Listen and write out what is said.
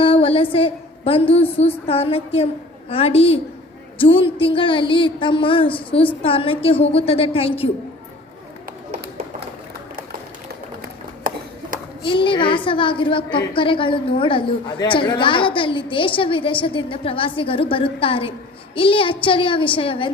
ವಲಸೆ ಬಂದು ಸುಸ್ಥಾನಕ್ಕೆ ಮಾಡಿ ಜೂನ್ ತಿಂಗಳಲ್ಲಿ ತಮ್ಮ ಸ್ವಸ್ಥಾನಕ್ಕೆ ಹೋಗುತ್ತದೆ. Thank you. ಇಲ್ಲಿ ವಾಸವಾಗಿರುವ ಕೊಕ್ಕರೆಗಳು ನೋಡಲು ಚಳಿಗಾಲದಲ್ಲಿ ದೇಶ ವಿದೇಶದಿಂದ ಪ್ರವಾಸಿಗರು ಬರುತ್ತಾರೆ. ಇಲ್ಲಿ ಅಚ್ಚರಿಯ ವಿಷಯವೆಂದರೆ.